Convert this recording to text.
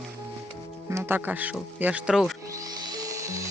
Ну так а що? Я ж трошки.